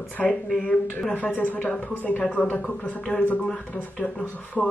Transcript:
Zeit nehmt. Oder falls ihr jetzt heute am Posting-Tag Sonntag guckt, was habt ihr heute so gemacht oder was habt ihr heute noch so vor?